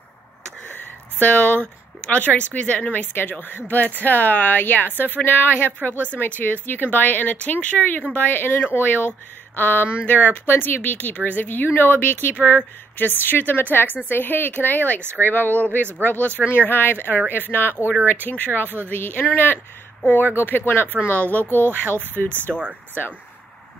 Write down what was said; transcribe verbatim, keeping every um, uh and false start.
So I'll try to squeeze that into my schedule. But, uh, yeah, so for now I have propolis in my tooth. You can buy it in a tincture. You can buy it in an oil. Um, there are plenty of beekeepers. If you know a beekeeper, just shoot them a text and say, hey, can I like scrape up a little piece of propolis from your hive? Or if not, order a tincture off of the internet or go pick one up from a local health food store. So.